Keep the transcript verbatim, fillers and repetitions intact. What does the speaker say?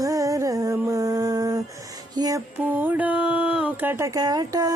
ఎప్పుడో కటకట.